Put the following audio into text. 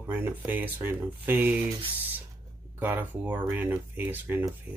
Random face, random face. God of War, random face, random face.